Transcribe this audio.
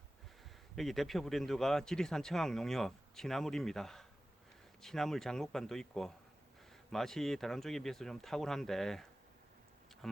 여기 대표 브랜드가 지리산 청학농협 취나물입니다. 취나물 장목반도 있고 맛이 다른 쪽에 비해서 좀 탁월한데.